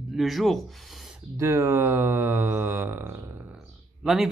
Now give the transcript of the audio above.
Le jour de.